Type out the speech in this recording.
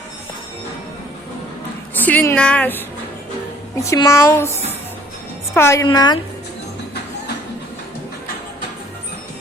Şirinler. Mickey Mouse. Spider-Man.